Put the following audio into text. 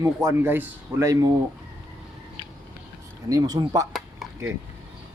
Mo kuan guys, walay mo kani mo sumpa. Okay.